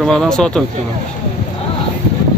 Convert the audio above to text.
20dan sotilibdi.